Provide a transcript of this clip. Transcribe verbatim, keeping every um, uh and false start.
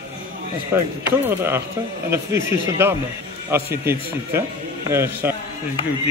Dan speel ik de toren erachter en dan verliest hij zijn dammen. Als je het niet ziet, hè. Dus, dus ik doe.